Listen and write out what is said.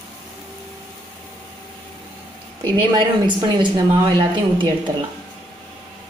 இப்போ இதே மாதிரி நம்ம மிக்ஸ் பண்ணி வச்சிருந்த மாவு எல்லாத்தையும் ஊற்றி எடுத்துடலாம்.